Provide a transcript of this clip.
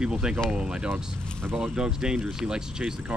People think, oh, well, my dog's dangerous. He likes to chase the car.